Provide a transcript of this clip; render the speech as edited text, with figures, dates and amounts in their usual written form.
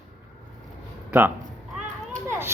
Tamam.